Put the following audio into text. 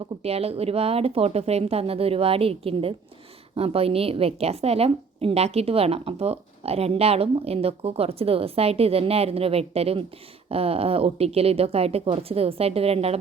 അപ്പോൾ കുട്ടികൾ ഒരുപാട് ഫോട്ടോ ഫ്രെയിം തന്നത് ഒരുപാട് ഇരിക്കുന്നുണ്ട്. അപ്പോൾ ഇനി വെക്കാൻ സ്ഥലം ഉണ്ടാക്കിയിട്ട് വേണം. അപ്പോൾ രണ്ടാളും എന്തൊക്കെയോ കുറച്ച് ദിവസമായിട്ട് ഇതന്നെ ആയിരുന്നു, വെട്ടലും ഒട്ടിക്കലും ഇതൊക്കെ ആയിട്ട് കുറച്ച് ദിവസമായിട്ട് ഇവർ രണ്ടാളും.